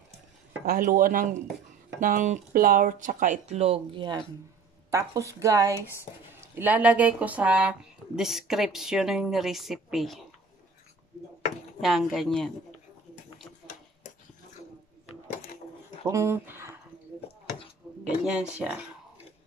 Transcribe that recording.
Haluan ng flour tsaka itlog. Yan. Tapos guys, ilalagay ko sa description ng recipe. Yan, ganyan. Kung ganyan siya.